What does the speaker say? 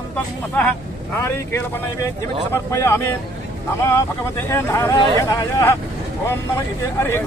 నారీకేలప నైవేద్యమితి సమర్పయామి. నమో భగవతే నారాయణాయ. ఓం నమ ఇతి హరి.